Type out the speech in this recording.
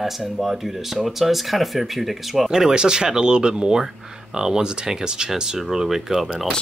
And while I do this, so it's kind of therapeutic as well. Anyways, let's chat a little bit more once the tank has a chance to really wake up, and also.